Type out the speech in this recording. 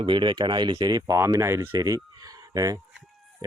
വീട് വയ്ക്കാനായാലും ശരി, ഫാമിനായാലും ശരി.